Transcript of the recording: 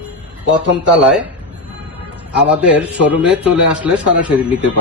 প্রথম তলায় আমাদের শোরুমে চলে আসলে সরাসরি নিতে পারবেন।